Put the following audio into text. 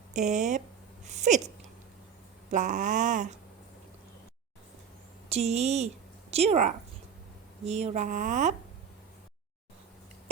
F fish ปลา G giraffe ยีราฟ.